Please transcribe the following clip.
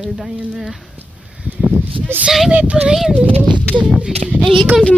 Bij een, we zijn weer bij een lichter. En hier komt de